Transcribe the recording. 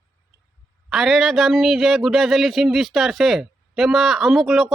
આરેણા ગામની જે ગુડાજલી સીમ વિસ્તાર છે તેમાં અમુક લોકો.